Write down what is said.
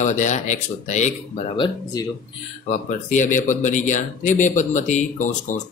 વધ્યા? એક્સ વત્તા 1 બરાબર 0. હવે પરથી આ બે પદ બની ગયા, તો એ બે પદમાંથી કૌંસ કૌંસ.